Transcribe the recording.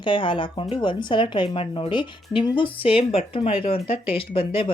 ಹಾಲು ಹಾಕ್ಕೊಂಡು ಒಂದು ಸಲ ಟ್ರೈ ಮಾಡಿ ನೋಡಿ, ನಿಮಗೂ ಸೇಮ್ ಭಟ್ರು ಮಾಡಿರುವಂಥ ಟೇಸ್ಟ್ ಬಂದೇ.